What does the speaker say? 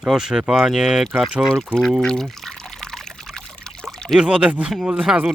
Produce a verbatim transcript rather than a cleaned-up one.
Proszę, panie kaczorku. Już wodę od razu.